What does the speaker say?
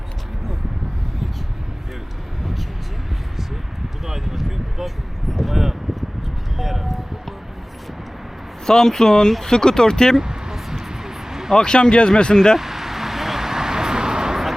Bu ilk. Evet. İkinci. İkincisi. Bu da aydınlatıyor. Bu da bayağı pilli herhalde. Bu dördüncüsü. Samsun Scooter Team akşam gezmesinde.